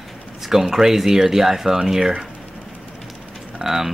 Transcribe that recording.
It's going crazy here, the iPhone here.